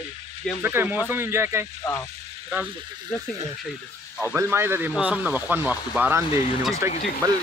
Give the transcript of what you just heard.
ځکه موسم انجوای کوي. راځو. زه څنګه شي. او بل ما د موسم نه به خوند واخلو، باران دی یونیورسټۍ کې بل.